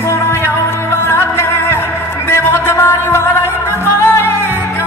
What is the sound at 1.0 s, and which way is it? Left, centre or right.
Music, left.